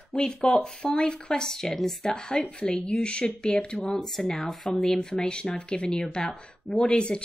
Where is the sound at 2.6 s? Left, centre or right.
Left.